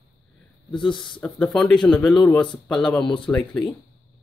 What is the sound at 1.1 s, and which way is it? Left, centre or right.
Speech, centre.